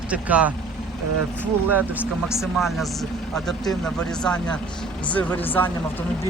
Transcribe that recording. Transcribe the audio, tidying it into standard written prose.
Оптика full ледовська, максимальна, з адаптивне вирізання з вирізанням автомобіля.